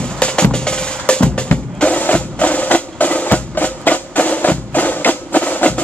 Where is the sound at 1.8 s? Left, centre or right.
Left.